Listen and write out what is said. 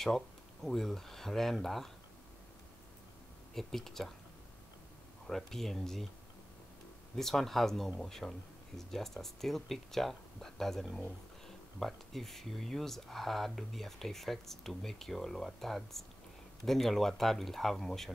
Will render a picture or a PNG. This one has no motion. It's just a still picture that doesn't move. But if you use Adobe After Effects to make your lower thirds, then your lower third will have motion.